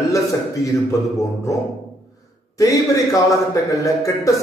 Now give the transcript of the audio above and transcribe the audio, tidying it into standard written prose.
நல்ல சக்தி இருப்பது போன்றும், தேய்பிறை காலகட்டங்கள்ல கெட்ட